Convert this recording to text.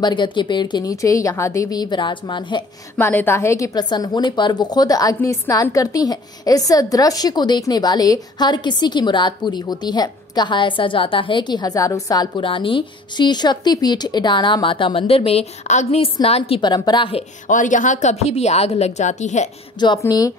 बरगद के पेड़ के नीचे यहाँ देवी विराजमान है। मान्यता है कि प्रसन्न होने पर वो खुद अग्नि स्नान करती हैं। इस दृश्य को देखने वाले हर किसी की मुराद पूरी होती है। कहा ऐसा जाता है कि हजारों साल पुरानी श्री शक्तिपीठ ईडाणा माता मंदिर में अग्नि स्नान की परंपरा है और यहाँ कभी भी आग लग जाती है। जो अपनी